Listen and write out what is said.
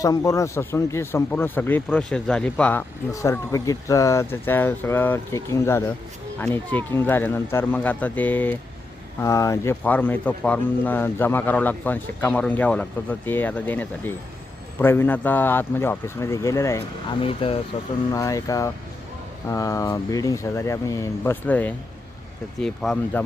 संपूर्ण ससूनची संपूर्ण सगळी प्रोसेस झाली पहा. सर्टिफिकेटचं त्याच्या सगळं चेकिंग झालं आणि चेकिंग झाल्यानंतर मग आता ते जे फॉर्म आहे तो फॉर्म जमा करावा लागतो आणि शिक्का मारून घ्यावा लागतो. तर ते आता देण्यासाठी प्रवीण आता आतमध्ये ऑफिसमध्ये गेलेला आहे. आम्ही इथं ससून एका बिल्डिंग शेजारी आम्ही बसलो आहे, तर ती फॉर्म जमा.